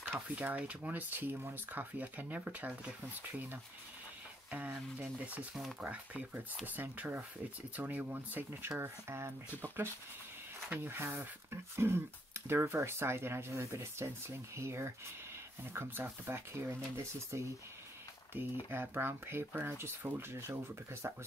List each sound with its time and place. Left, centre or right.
0.0 s speech: right
4.5 s speech: right
18.3 s speech: right